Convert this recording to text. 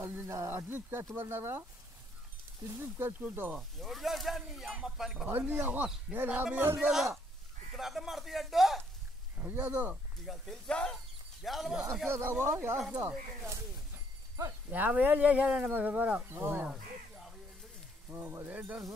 అటు నుంచి కట్టమన్నారా, ఇటు నుంచి కట్టుకుంటావా? అన్నీ అమ్మ, నేను 50 ఏళ్ళు కదా. ఇక్కడ అడ్డం పడతాయి అడ్డు. అయ్యాదు. తెలుసా? యాస్తా. 50 ఏళ్ళు చేశారండి మా సుబ్బారావు. మరి ఏంటంటే.